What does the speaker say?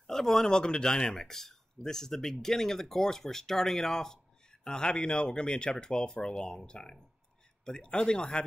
Hello everyone and welcome to Dynamics. This is the beginning of the course. We're starting it off, and I'll have you know we're going to be in chapter 12 for a long time. But the other thing I'll have